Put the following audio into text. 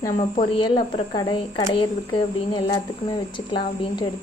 நம்ம பொரியல் அப்புறம் கடையிறதுக்கு அப்படின்னு எல்லாத்துக்குமே வச்சுக்கலாம் அப்படின்ட்டு எடுத்து.